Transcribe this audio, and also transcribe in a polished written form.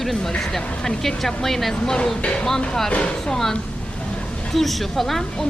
Ürün var işte. Hani ketçap, mayonez, marul, mantar, soğan, turşu falan.